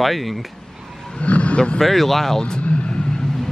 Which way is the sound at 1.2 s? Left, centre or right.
Left.